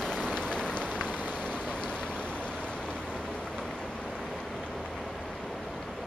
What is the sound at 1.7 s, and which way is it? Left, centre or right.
Boat, left.